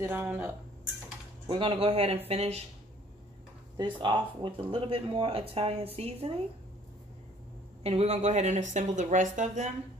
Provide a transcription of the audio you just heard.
It on up. We're going to go ahead and finish this off with a little bit more Italian seasoning. And we're going to go ahead and assemble the rest of them.